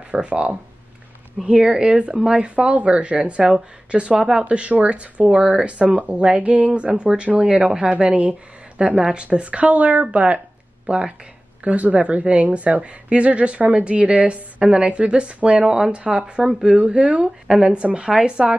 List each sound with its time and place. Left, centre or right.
0.1 s a woman's voice: right
1.4 s a woman's voice: centre